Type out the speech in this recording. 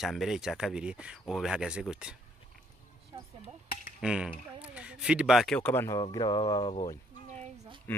Icya mbere, icya kabiri, ubu bihagaze gute? Feedback uko abantu bababwira baba bababonye. Neza.